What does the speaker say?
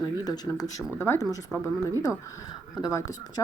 На відео, чи на будь-чому. Давайте, може, спробуємо на відео. Давайте спочатку.